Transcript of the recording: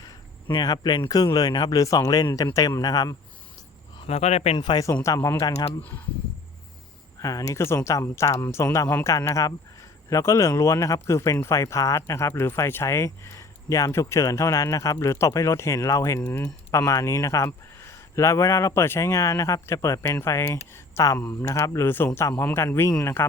เนี่ยครับเลนครึ่งเลยนะครับ หรือ 2 เลนเต็มๆนะครับ แล้วก็ได้เป็นไฟสูงต่ำพร้อมกันครับ นี่คือสูงต่ำต่ำสูงต่ำพร้อมกันนะครับ แล้วก็เหลืองล้วนนะครับ คือเป็นไฟพาร์ทนะครับ หรือไฟใช้ ยามฉุกเฉินเท่านั้นนะครับ หรือตบให้รถเห็นเราเห็นประมาณนี้นะครับ แล้วเวลาเราเปิดใช้งานนะครับ จะเปิดเป็นไฟต่ำนะครับ หรือสูงต่ำพร้อมกันวิ่งนะครับ